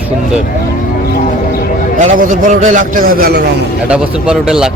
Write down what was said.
সুন্দর। একটা বছর পর ওটাই লাখ টাকা হবে আল্লাহর রহমতে। একটা বছর পর ওটা লাখ।